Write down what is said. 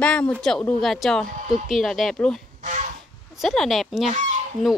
Ba một chậu đùi gà tròn, cực kỳ là đẹp luôn. Rất là đẹp nha. Nụ.